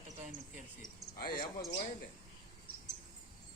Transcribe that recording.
ટકા એને ફેર છે. હા, એમ જ હોય ને.